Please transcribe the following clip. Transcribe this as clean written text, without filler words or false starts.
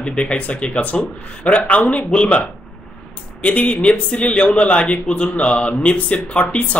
देखाइसकेका छौँ। र आउने बुलमा यदि नेप्सेले ल्याउन लागेको जुन नेप्से 30 छ।